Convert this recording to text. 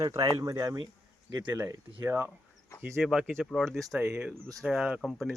ट्रायलमध्ये आम्ही घेतलेलं आहे. ही जे बाकीचे प्लॉट दिसत आहे, हे दुसऱ्या कंपनी.